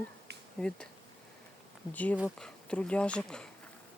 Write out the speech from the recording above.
Від бджілок, трудяжок.